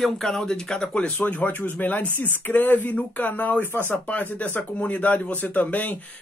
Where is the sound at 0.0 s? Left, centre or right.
Centre; by 5.9 s left.